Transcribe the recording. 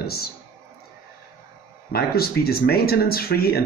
MicroSpeed is maintenance-free and